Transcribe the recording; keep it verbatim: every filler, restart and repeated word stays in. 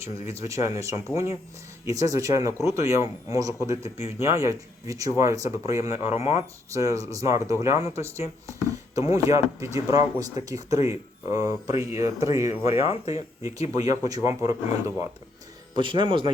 Від звичайної шампуні. І це, звичайно, круто. Я можу ходити півдня, я відчуваю від себе приємний аромат, це знак доглянутості. Тому я підібрав ось таких три, е, при- три варіанти, які би я хочу вам порекомендувати. Почнемо з